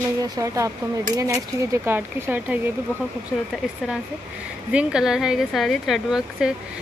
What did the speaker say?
में ये शर्ट आपको मिल रही है। नेक्स्ट ये जकार्ड की शर्ट है, ये भी बहुत खूबसूरत है। इस तरह से जिंक कलर है, ये सारी थ्रेड वर्क से।